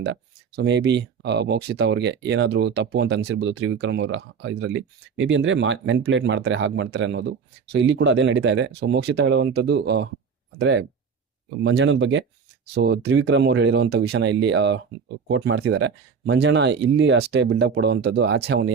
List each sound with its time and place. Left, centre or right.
0.0 s speech: right